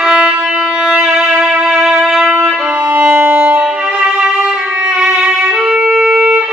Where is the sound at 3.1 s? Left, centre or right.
Right.